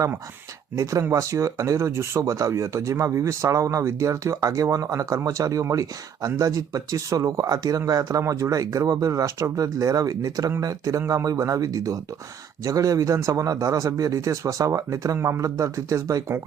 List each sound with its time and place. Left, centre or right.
0.8 s speech: right